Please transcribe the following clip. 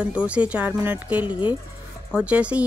2 से 4 मिनट के लिए। और जैसे ही